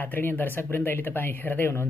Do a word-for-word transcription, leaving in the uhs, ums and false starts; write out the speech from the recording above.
आदरणीय दर्शकवृन्द, अहिले तपाईँ हेर्दै हुनुहुन्छ।